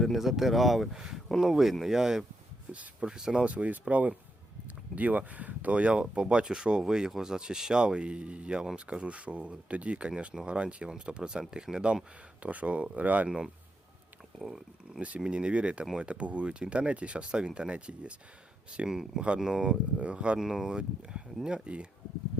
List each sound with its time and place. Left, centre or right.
0.0 s speech: centre
2.7 s speech: right
3.2 s speech: centre
3.4 s speech: right
12.4 s speech: right
13.2 s speech: centre
14.3 s speech: centre
14.9 s speech: right
18.9 s speech: centre
20.4 s speech: centre